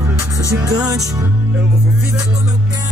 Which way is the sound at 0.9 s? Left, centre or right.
Right.